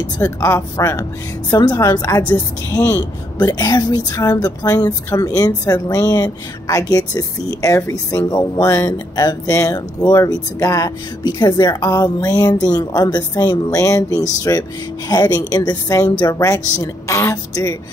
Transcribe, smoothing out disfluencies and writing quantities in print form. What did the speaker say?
Took off from. Sometimes I just can't, but every time the planes come into land, I get to see every single one of them. Glory to God, because they're all landing on the same landing strip, heading in the same direction after